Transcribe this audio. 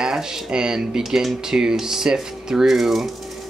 Mash and begin to sift through.